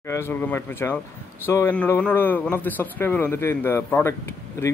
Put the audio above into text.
Guys, welcome back to my channel. So என்னோட one of the subscriber வந்துட்டு இந்த product.